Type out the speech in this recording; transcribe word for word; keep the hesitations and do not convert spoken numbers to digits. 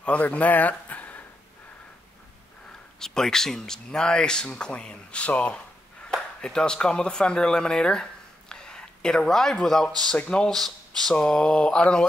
Other than that, this bike seems nice and clean. So it does come with a fender eliminator. It arrived without signals, so I don't know what.